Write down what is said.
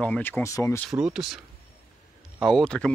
Normalmente consome os frutos. A outra que eu